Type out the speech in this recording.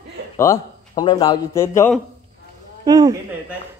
Ủa, không đem đồ gì tiền xuống.